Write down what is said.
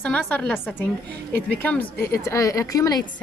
ما صار لها setting، it accumulates.